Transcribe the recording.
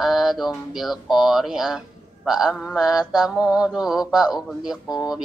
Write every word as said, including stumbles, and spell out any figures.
Adun bil qari'ah fa amma thamudu fa uhliku.